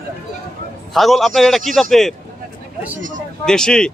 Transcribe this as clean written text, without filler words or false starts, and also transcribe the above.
ছাগল আপনার এটা কি জাতের? দেশি।